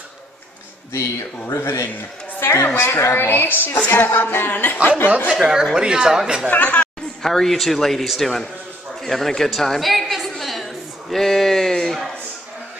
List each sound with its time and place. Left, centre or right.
1.5 s a woman's voice: left
3.1 s music: left
3.9 s speech: left
5.4 s speech: centre
6.5 s speech: left
7.2 s a man's voice: centre
9.0 s a sound: centre